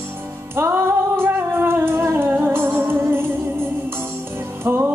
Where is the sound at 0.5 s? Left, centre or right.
Right.